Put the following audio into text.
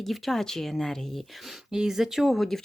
Дівчачої енергії. І за чого дівчата?